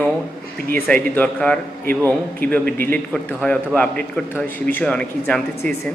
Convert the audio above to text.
PDS ID দরকার এবং কিভাবে ডিলিট করতে হয় অথবা আপডেট করতে হয় সে বিষয়ে অনেকেই জানতে চেয়েছেন।